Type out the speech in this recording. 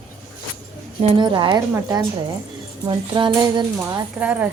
ನಾನು ರಾಯರ ಮಠ ಅಂದರೆ ಮಂತ್ರಾಲಯದಲ್ಲಿ ಮಾತ್ರ.